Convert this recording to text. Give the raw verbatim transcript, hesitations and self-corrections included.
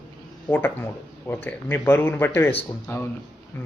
పూటకు మూడు. ఓకే, మీ బరువును బట్టి వేసుకుంటాం. అవును.